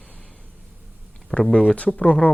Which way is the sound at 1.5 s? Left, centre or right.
Left.